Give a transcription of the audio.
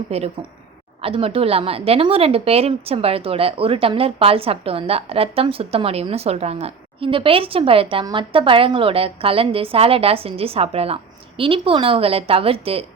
பெருகும். அது மட்டும் இல்லாமல் தினமும் 2 பேரிச்சம்பழத்தோட ஒரு டம்ளர் பால் சாப்பிட்டு வந்தால் ரத்தம் சுத்தமடையும்னு சொல்கிறாங்க. இந்த பேரிச்சம்பழத்தை மற்ற பழங்களோட கலந்து சாலடாக செஞ்சு சாப்பிடலாம். இனிப்பு உணவுகளை தவிர்த்து.